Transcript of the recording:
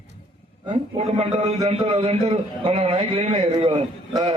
కుటుంబం అంటారు, ఇది అంటారు, అది అంటారు. మన నాయకులు ఏమయ్యారు ఇవాళ?